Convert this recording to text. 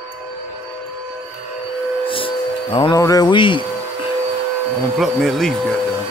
I don't know that weed. I'm gonna pluck me a leaf, goddamn.